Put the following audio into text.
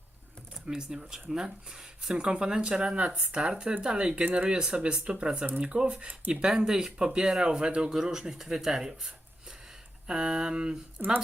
To mi jest niepotrzebne. W tym komponencie Run at Start dalej generuję sobie 100 pracowników i będę ich pobierał według różnych kryteriów. Mam